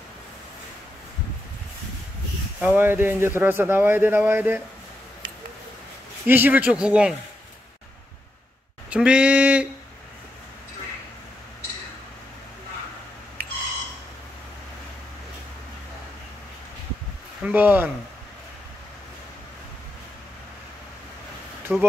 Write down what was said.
나와야 돼. 이제 돌아서 나와야 돼. 나와야 돼. 21초 90. 준비. 한 번, 두 번.